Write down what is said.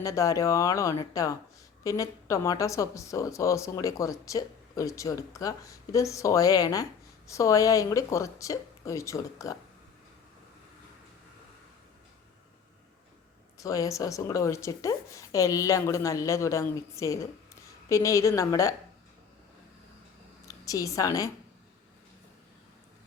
ധാരാളമാണ് കേട്ടോ. പിന്നെ ടൊമാറ്റോ സോസും കൂടി കുറച്ച് ഒഴിച്ചു കൊടുക്കുക. ഇത് സോയയാണ്, സോയയും കൂടി കുറച്ച് ഒഴിച്ചു കൊടുക്കുക. സോയാ സോസും കൂടെ ഒഴിച്ചിട്ട് എല്ലാം കൂടി നല്ലതുകൂടെ അങ്ങ് മിക്സ് ചെയ്ത്. പിന്നെ ഇത് നമ്മുടെ ചീസാണ്.